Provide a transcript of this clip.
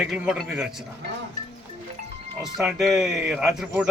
Cycle motor మీద వచ్చిన. వస్తా అంటే రాత్రిపూట.